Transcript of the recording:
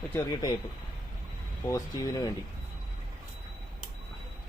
ഒരു ചെറിയ ടേപ്പ് പോസിറ്റീവിന് വേണ്ടി.